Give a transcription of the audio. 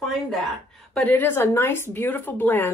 Find that. But it is a nice, beautiful blend.